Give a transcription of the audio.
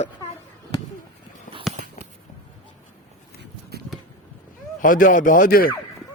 Hadi abi hadi.